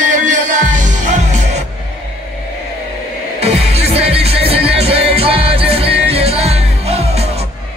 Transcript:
Live your life. Just steady chasing that paper, just live your life.